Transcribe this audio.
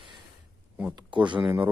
От кожаний.